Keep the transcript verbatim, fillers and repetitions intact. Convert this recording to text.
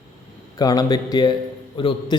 കാണാൻ പറ്റിയ ഒരു ഒത്തു.